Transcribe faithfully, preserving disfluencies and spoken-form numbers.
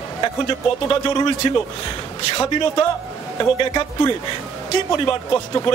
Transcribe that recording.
এখন যে কতটা জরুরি ছিল স্বাধীনতা এবং একাত্তরে কি পরিমাণ কষ্ট করে।